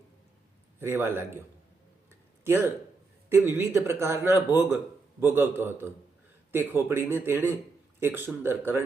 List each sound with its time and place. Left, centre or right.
0.8 s a man's voice: centre
2.4 s a man's voice: centre